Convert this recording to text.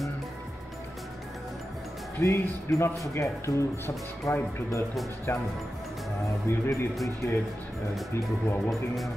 Please do not forget to subscribe to the Toaks channel. We really appreciate the people who are working.